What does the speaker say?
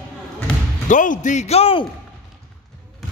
Go, D, go!